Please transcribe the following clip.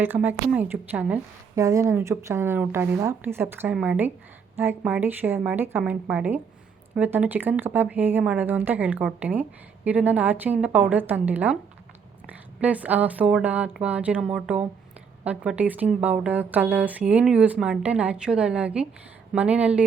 Welcome back to my YouTube channel. ಯಾವುದೇ ನನ್ನ YouTube channel ನೋಡ್ತಾ ಇದ್ದೀರಾ, ಪ್ಲೀಸ್ ಸಬ್ಸ್ಕ್ರೈಬ್ ಮಾಡಿ, ಲೈಕ್ ಮಾಡಿ, ಶೇರ್ ಮಾಡಿ, ಕಮೆಂಟ್ ಮಾಡಿ. ಇವತ್ತು ನಾನು ಚಿಕನ್ ಕಬಾಬ್ ಹೇಗೆ ಮಾಡೋದು ಅಂತ ಹೇಳ್ಕೊಡ್ತೀನಿ. ಇದು ನಾನು ಆಚೆಯಿಂದ ಪೌಡರ್ ತಂದಿಲ್ಲ. ಪ್ಲಸ್ ಸೋಡಾ ಅಥವಾ ಅಜಿನೊಮೊಟೊ ಅಥವಾ tasting powder, colours ಏನು ಯೂಸ್ ಮಾಡದೆ ನ್ಯಾಚುರಲಾಗಿ ಮನೆಯಲ್ಲಿ.